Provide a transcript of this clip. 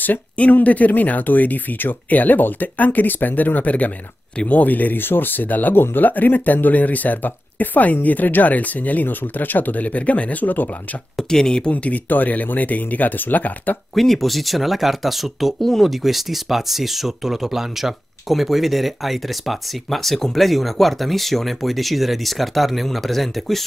In un determinato edificio e alle volte anche di spendere una pergamena. Rimuovi le risorse dalla gondola rimettendole in riserva e fai indietreggiare il segnalino sul tracciato delle pergamene sulla tua plancia. Ottieni i punti vittoria e le monete indicate sulla carta, quindi posiziona la carta sotto uno di questi spazi sotto la tua plancia. Come puoi vedere hai tre spazi, ma se completi una quarta missione puoi decidere di scartarne una presente qui.